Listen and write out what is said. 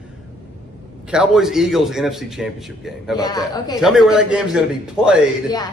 Cowboys-Eagles NFC Championship game. How about that? Okay, tell me where that game's going to be played. Yeah.